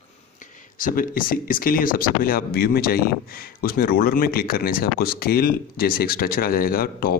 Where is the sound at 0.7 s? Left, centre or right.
Left.